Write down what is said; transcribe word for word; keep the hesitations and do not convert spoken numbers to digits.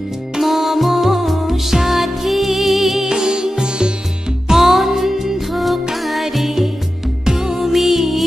মম সাথী, অন্ধকারে তুমি।